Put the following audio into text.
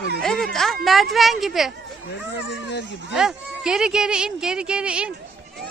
Evet, ah, merdiven gibi. Merdivenden iner gibi. Gel. Geri geri in, geri geri in.